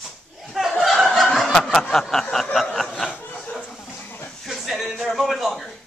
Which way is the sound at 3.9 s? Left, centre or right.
Left.